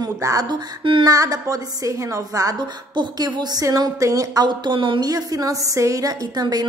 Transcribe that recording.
Mudado, nada pode ser renovado, porque você não tem autonomia financeira e também